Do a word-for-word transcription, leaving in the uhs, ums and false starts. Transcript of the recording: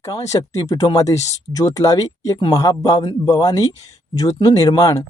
એકાવન શક્તિપીઠોમાંથી જ્યોત લાવી એક મહાભવાની જ્યોતનું નિર્માણ.